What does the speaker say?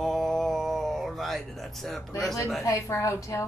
All night, and I'd set up the rest of the They wouldn't night. pay for a hotel.